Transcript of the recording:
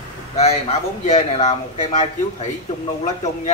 Đây mã 4G này là một cây mai chiếu thủy trung nu lá chung nha.